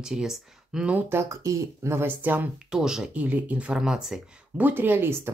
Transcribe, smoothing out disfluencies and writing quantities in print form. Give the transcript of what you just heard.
Интерес. Ну, так и новостям тоже или информации. Будь реалистом.